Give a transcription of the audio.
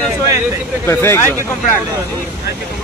Perfecto. Hay que comprarlo.